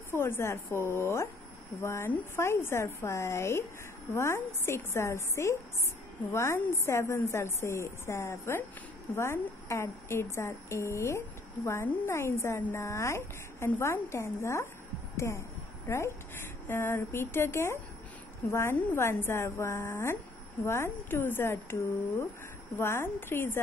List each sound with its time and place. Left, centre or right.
0.1 s a woman's voice: left
22.8 s a woman's voice: left